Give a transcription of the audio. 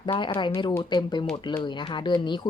ได้อะไรไม่รู้เต็มไปหมดเลยนะคะ เดือนนี้คุณ